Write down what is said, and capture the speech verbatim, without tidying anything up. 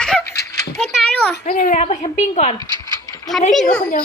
เพชรตายเหรอ ไม่เป็นไรไปแคมปิ้งก่อน แคมปิ้ง คนเดียว